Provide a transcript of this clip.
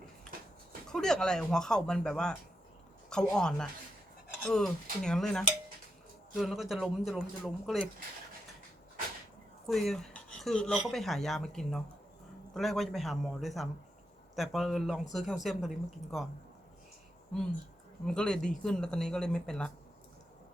เขาเรียกอะไรหัวเข่ามันแบบว่า เขาอ่อนอะ เออเป็นอย่างนั้นเลยนะ เดินแล้วก็จะล้มจะล้มจะล้มก็เลย คุยคือเราก็ไปหายามากินเนาะ ตอนแรกว่าจะไปหาหมอด้วยซ้ำแต่พอลองซื้อแคลเซียมตัวนี้มากินก่อน มันก็เลยดีขึ้นแล้วตอนนี้ก็เลยไม่เป็นละ